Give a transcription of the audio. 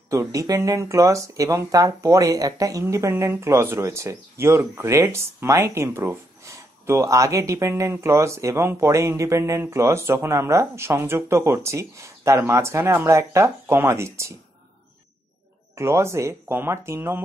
তো dependent clause এবং তারপরে একটা ইন্ডিপেন্ডেন্ট ক্লজ রয়েছে, your grades might improve. তো আগে ডিপেন্ডেন্ট ক্লজ এবং পরে ইন্ডিপেন্ডেন্ট ক্লজ যখন আমরা সংযুক্ত করছি, তার মাঝখানে আমরা একটা কমা দিচ্ছি। ক্লজে কমার 3 নম্বর।